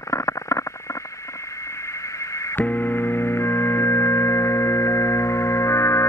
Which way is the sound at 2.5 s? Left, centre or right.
Left.